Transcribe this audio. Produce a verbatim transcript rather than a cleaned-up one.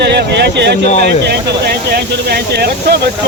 એંશી એંશી રૂપિયા, એંશી એંશી રૂપિયા, એંશી એંશી રૂપિયા, એંશી. બસો બસો.